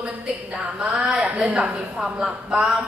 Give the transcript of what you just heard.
แมนติกดราม่าอยากเล่นแบบมีความรักบ้าง